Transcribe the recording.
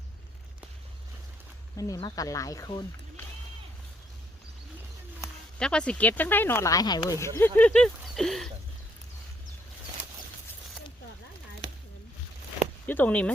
มันนี่มากันหลายคน จักว่าสิเก็บจังได้เนาะหลายให้เว้ย อยู่ตรงนี้มัน